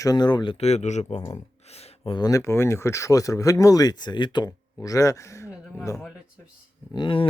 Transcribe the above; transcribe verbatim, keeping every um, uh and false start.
не роблять, то є дуже погано. От вони повинні хоч щось робити, хоч молитися, і то вже. Ну, я думаю, Да. моляться всі.